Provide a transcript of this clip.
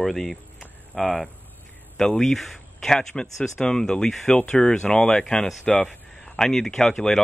the leaf catchment system, the leaf filters and all that kind of stuff. I need to calculate